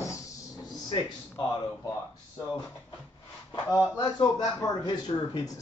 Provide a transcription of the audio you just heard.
6 auto box. So let's hope that part of history repeats.